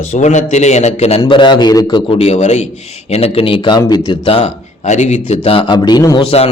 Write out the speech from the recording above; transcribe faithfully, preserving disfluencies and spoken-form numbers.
சுவனத்திலே எனக்கு நண்பராக இருக்கக்கூடியவரை எனக்கு நீ காண்பித்துத்தான், அறிவித்துத்தான் அப்படின்னு மூசா.